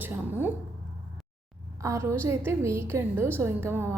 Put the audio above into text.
వచ్చాము. ఆ రోజు అయితే వీకెండ్, సో ఇంకా మా